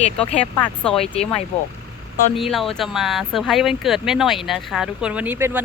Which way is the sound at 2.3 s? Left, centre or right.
Centre.